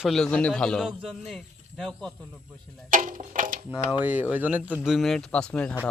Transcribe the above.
শরীরের জন্য ভালো। লোকজন নেই, দেখো কত লোক বসে লাগে। না, ওই জন্যই তো 2 মিনিট 5 মিনিট হাঁটা।